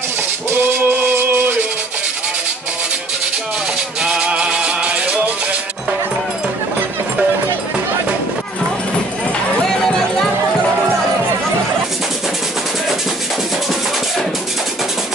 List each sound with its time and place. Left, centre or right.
0.5 s music: right
4.0 s maraca: centre